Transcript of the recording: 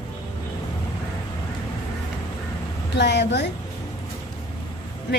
Pliable.